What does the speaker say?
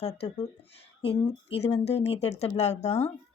வபரகாத்துஹு. இது வந்து நேற்று எடுத்த பிளாக் தான்.